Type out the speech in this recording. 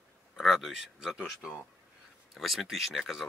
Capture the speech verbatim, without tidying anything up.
Радуюсь за то, что восьмитысячный оказался.